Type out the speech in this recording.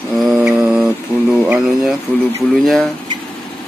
Bulu anunya, bulu-bulunya.